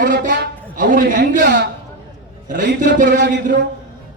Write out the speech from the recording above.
ನೋಡ್ರಪ್ಪ, ಅವ್ರು ಹೆಂಗ ರೈತರ ಪರವಾಗಿದ್ರು.